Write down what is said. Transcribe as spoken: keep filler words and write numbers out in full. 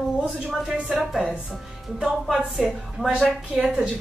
O uso de uma terceira peça. Então pode ser uma jaqueta de